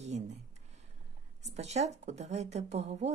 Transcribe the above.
Спочатку давайте поговоримо.